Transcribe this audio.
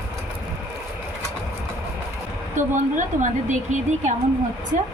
তো বন্ধুরা, তোমাদের দেখিয়ে দিই কেমন হচ্ছে।